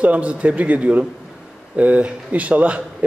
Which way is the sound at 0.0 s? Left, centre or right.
Right.